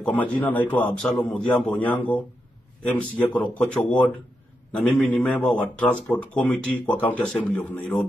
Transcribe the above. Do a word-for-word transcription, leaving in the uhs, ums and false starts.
Kwa majina naitwa Absalom Odhiambo Onyango, M C A Korogocho Ward, na mimi ni member wa Transport Committee kwa County Assembly of Nairobi.